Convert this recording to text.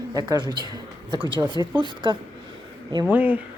Як кажуть, закінчилась відпустка, і ми.